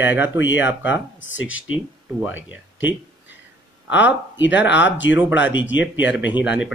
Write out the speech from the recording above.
आएगा, तो ये आपका 62 आ गया, ठीक। अब इधर आप जीरो बढ़ा दीजिए, पेयर में ही लाने।